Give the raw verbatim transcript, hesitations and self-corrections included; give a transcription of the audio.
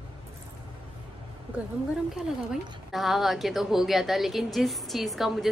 गरम गरम क्या लगा भाई? नहा वहा के तो हो गया था, लेकिन जिस चीज़ का मुझे।